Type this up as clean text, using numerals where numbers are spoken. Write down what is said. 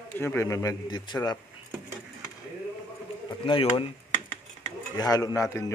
Siyempre may magic sarap. At ngayon, ihalo natin.